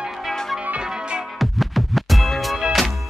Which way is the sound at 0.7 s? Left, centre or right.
Centre.